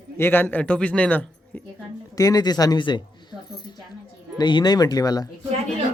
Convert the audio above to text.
एक टोपीच नाही ना ते, नाही ते सानवीच आहे. नाही, ही नाही म्हटली मला.